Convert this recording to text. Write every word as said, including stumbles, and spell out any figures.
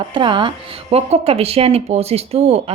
పాత్ర ఒక్కొక్క విషయాన్ని పోషిస్తూ.